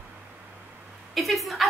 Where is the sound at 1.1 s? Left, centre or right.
Centre.